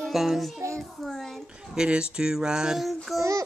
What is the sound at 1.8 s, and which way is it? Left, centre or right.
Speech, centre.